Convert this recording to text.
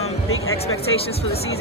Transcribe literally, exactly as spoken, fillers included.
Um, big expectations for the season.